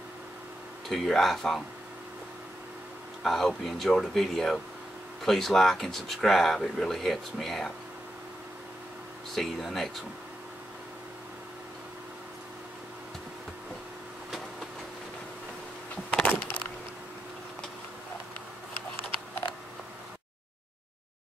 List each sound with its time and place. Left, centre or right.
0.8 s speech: centre
3.3 s speech: centre
9.3 s speech: centre
16.2 s a sound: left